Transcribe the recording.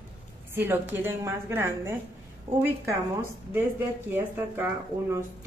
Si lo quieren más grande, ubicamos desde aquí hasta acá unos